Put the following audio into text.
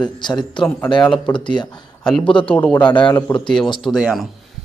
ചരിത്രം അടയാളപ്പെടുത്തിയ, അത്ഭുതത്തോടുകൂടെ അടയാളപ്പെടുത്തിയ വസ്തുതയാണ്.